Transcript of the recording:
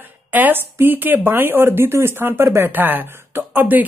S P के बाईं और द्वितीय स्थान पर बैठा है। तो अब देखिए।